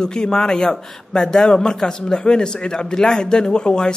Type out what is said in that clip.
Ka imaanaya, maadaama markaas Madaxweyne Saciid Cabdilaahi Deni wuxuu.